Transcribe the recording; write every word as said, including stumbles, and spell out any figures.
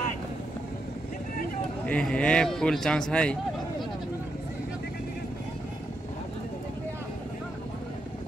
ए हे full chance है।